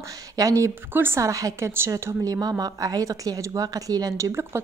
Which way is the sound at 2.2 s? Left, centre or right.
Right.